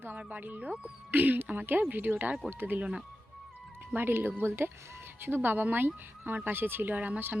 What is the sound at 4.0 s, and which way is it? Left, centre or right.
Speech, right.